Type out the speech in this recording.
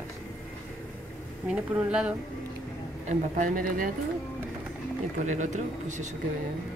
Viene por un lado el mapa del Merodeador y por el otro, pues eso que.